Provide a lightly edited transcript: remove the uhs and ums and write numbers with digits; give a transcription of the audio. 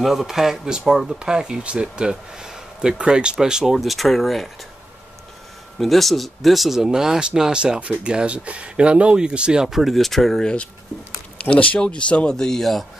Another pack, this part of the package that Craig special ordered this trailer at. I mean, this is a nice, nice outfit, guys. And I know you can see how pretty this trailer is. And I showed you some of the